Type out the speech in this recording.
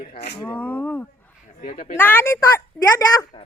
ครับ อ๋อ เดี๋ยวจะไป นานี่ต้นเดี๋ยวเดี๋ยว